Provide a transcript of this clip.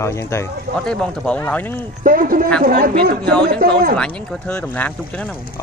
អញ្ចឹងទៅ អត់ទេបង ដំបងឡើយហ្នឹងខាងបងមានទូកងអញ្ចឹងបងស្រឡាញ់អញ្ចឹងក៏ធ្វើតំណាងទូកអញ្ចឹងណាបង។